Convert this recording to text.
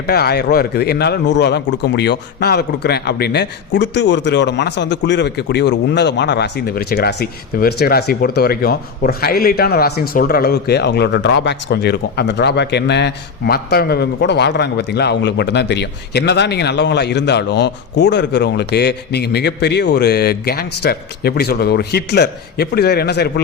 1000 ரூபா இருக்குது, என்னால் 100 ரூபா தான் கொடுக்க முடியும், நான் அதை கொடுக்குறேன் அப்படின்னு கொடுத்து ஒருத்தரோட மனசை வந்து குளிர வைக்கக்கூடிய ஒரு உன்னதமான ராசி இந்த விருச்சிக ராசி. இந்த விருச்சிக ராசியை பொறுத்த வரைக்கும் ஒரு ஹைலைட்டான ராசின்னு சொல்கிற அளவுக்கு அவங்களோட டிராபேக்ஸ் கொஞ்சம் இருக்கும். அந்த டிராபேக் என்ன, மற்றவங்க இவங்க கூட வாழ்கிறாங்க பார்த்தீங்களா, அவங்களுக்கு மட்டும்தான் தெரியும். என்னதான் நீங்கள் நல்லவங்களா இருந்தாலும் கூட இருக்கிறவங்களுக்கு நீங்கள் மிகப்பெரிய ஒரு கேங்ஸ்டர், எப்படி சொல்கிறது, ஒரு ஹிட்லர். எப்படி சார், என்ன சார் இப்படி?